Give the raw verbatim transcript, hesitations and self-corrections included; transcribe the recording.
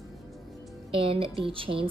in the chain